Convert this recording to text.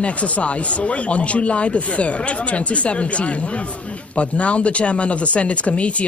Exercise on July the 3rd, 2017. But now the chairman of the Senate Committee